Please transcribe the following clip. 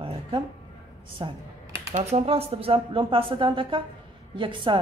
یەکەم سالب. بابزانم ڕاستە، بزانم لۆم پاسەدان دەکا یەکسان.